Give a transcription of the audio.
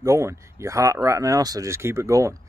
Going. You're hot right now, so just keep it going.